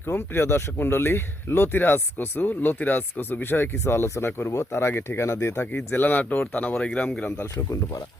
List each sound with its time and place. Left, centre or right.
0.0 s speech: left; by 7.1 s centre
7.5 s speech: left